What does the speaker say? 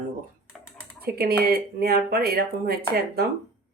নেব। ছেঁকে নিয়ে নেওয়ার পর এরকম হয়েছে একদম।